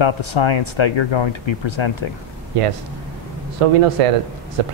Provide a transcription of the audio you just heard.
About the science that you're going to be presenting. Yes. So we know that the